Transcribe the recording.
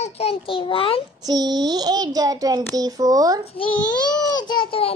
21. 3 8 ja 24. 3 8 ja.